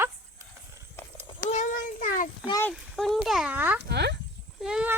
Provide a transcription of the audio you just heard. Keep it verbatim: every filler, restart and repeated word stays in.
మిమ్మల్ని అట్లా పెట్టుకుంటారా? ఆ? మిమ్మల్ని.